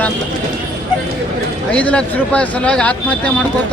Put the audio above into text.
ಅಂತ 5 ಲಕ್ಷ ರೂಪಾಯಿ ಸಲುವಾಗಿ ಆತ್ಮಹತ್ಯೆ ಮಾಡ್ಕೋತ.